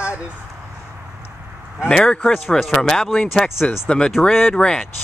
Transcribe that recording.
Merry Christmas from Abilene, Texas, the Madrid Ranch.